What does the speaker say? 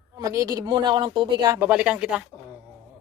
Mag-iigib muna ako ng tubig ha. Babalikan kita.